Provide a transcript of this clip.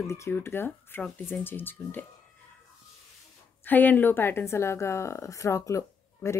క్యూట్గా frock design చేయించుకుంటే. High and లో ప్యాటర్న్స్ అలాగా ఫ్రాక్లో వెరీ.